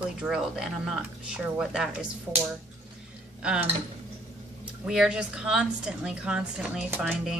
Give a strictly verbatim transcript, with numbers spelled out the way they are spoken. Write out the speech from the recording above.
Drilled, and I'm not sure what that is for. Um, we are just constantly, constantly finding.